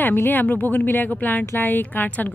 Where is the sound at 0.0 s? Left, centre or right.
Left.